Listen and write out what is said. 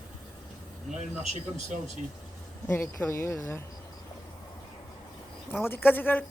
Ouais, elle marchait comme ça aussi. Elle est curieuse. 어디까지 갈